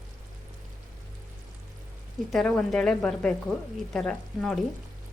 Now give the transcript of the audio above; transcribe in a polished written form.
ಈ ಥರ ಒಂದೆಳೆ ಬರಬೇಕು. ಈ ಥರ ನೋಡಿ.